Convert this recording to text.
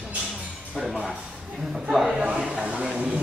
Khou de ma. Apua,